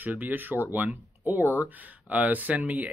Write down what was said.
Should be a short one. Or send me